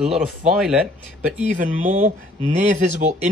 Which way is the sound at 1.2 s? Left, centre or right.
Right.